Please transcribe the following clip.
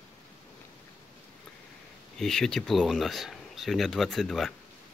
Еще тепло у нас. Сегодня 22.